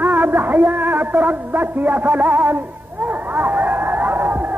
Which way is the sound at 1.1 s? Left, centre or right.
Right.